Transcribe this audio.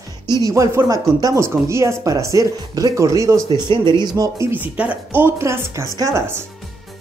Y de igual forma contamos con guías para hacer recorridos de senderismo y visitar otras cascadas.